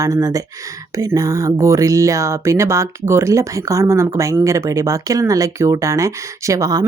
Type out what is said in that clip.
കാണുന്നത്. പിന്നെ ഗൊറില്ല, പിന്നെ ബാക്കി ഗൊറില്ല കാണുമ്പോൾ നമുക്ക് ഭയങ്കര പേടി. ബാക്കിയെല്ലാം നല്ല ക്യൂട്ടാണ്. പക്ഷേ വാമി.